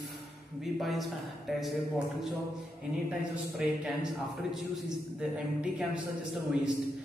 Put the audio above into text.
We buy sanitizer bottles or any types of spray cans, after its use, is the empty cans are just a waste.